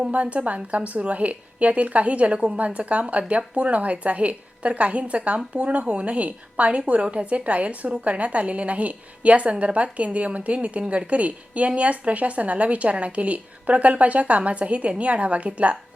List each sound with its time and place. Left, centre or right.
0.1 s a woman's voice: right